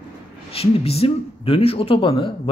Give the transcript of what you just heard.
Şimdi bizim dönüş otobanı.